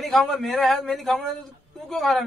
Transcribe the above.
नहीं खाऊंगा, मेरा है, मैं नहीं खाऊंगा तो तू क्यों खा रहा है?